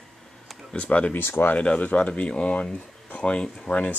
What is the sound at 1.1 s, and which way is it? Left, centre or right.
Speech, left.